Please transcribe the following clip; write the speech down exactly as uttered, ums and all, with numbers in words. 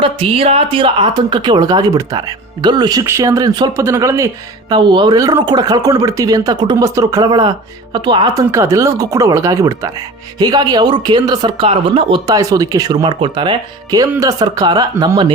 ತೀರಾ ತೀರಾ ಆತಂಕಕ್ಕೆ ಒಳಗಾಗಿ ಬಿಡ್ತಾರೆ. ಗಲ್ಲು ಶಿಕ್ಷೆ ಅಂದ್ರೆ ಇನ್ನು ಸ್ವಲ್ಪ ದಿನಗಳಲ್ಲಿ ನಾವು ಅವರೆಲ್ಲರನ್ನೂ ಕೂಡ ಕಳ್ಕೊಂಡು ಬಿಡ್ತೀವಿ ಅಂತ ಕುಟುಂಬಸ್ಥರು ಕಳವಳ ಅಥವಾ ಆತಂಕ ಅದೆಲ್ಲದಕ್ಕೂ ಕೂಡ ಒಳಗಾಗಿ ಬಿಡ್ತಾರೆ. ಹೀಗಾಗಿ ಅವರು ಕೇಂದ್ರ ಸರ್ಕಾರವನ್ನು ಒತ್ತಾಯಿಸೋದಕ್ಕೆ ಶುರು ಮಾಡ್ಕೊಳ್ತಾರೆ. ಕೇಂದ್ರ ಸರ್ಕಾರ ನಮ್ಮ.